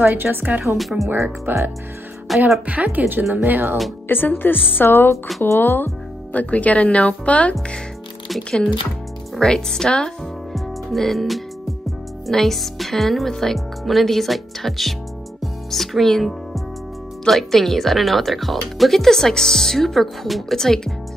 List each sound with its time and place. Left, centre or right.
0.0 s a woman's voice: right
0.7 s speech: centre
1.5 s a woman's voice: right
2.2 s a woman's voice: centre
2.6 s a woman's voice: right
4.1 s speech: left
5.6 s speech: left
6.3 s speech: left
9.4 s speech: centre
10.5 s music: centre
12.3 s speech: centre
15.4 s music: centre
17.3 s speech: centre